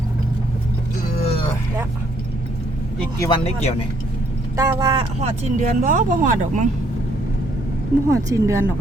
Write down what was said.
เออ แล้ว อีกกี่วันได้เกี่ยวเนี่ย ตาว่าหอดสิ้นเดือนบ่บ่หอดดอกมั้งบ่หอดสิ้นเดือนดอก